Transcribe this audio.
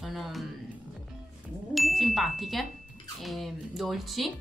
Sono simpatiche e dolci.